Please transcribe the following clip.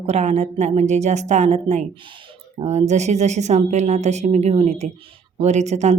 आणत नाही, म्हणजे जास्त आणत नाही. जशी जशी संपेल ना तशी मी घेऊन येते. वरीचे तांदूळ.